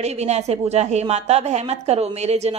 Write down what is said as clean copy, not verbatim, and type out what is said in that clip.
विनय से पूछा, हे माता, भय मत करो, मेरे जन्म।